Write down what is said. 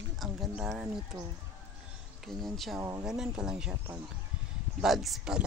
Ang ganda nito. Ganyan siya, oh. Ganyan pa lang siya pag buds pa.